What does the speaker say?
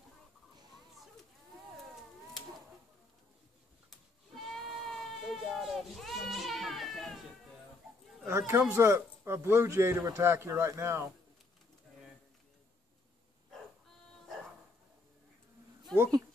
They got it. Here comes a blue jay to attack you right now. We'll